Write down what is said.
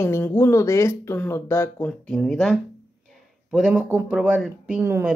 En ninguno de estos nos da continuidad. Podemos comprobar el pin número.